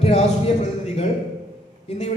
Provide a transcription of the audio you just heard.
രാഷ്ട്രീയ പ്രതിനിധികൾ, ഇന്നിവിടെ.